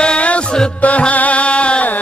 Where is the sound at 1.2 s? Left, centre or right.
Left.